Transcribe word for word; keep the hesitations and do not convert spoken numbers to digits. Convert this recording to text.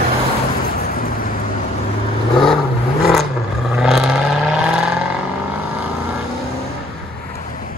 (no speech)